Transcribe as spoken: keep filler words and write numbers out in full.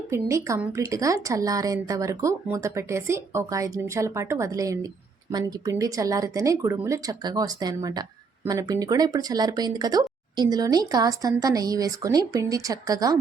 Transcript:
పిండి కంప్లీట్గా చల్లారేంత వరకు మూత పెట్టేసి ఒక ఐదు నిమిషాల పాటు వదిలేయండి. మనకి పిండి చల్లారితేనే కుడుములు చక్కగా వస్తాయన్నమాట. మన పిండి కూడా ఇప్పుడు చల్లారిపోయింది కదా. ఇందులోని కాస్తంత నెయ్యి వేసుకొని పిండి చక్కగా.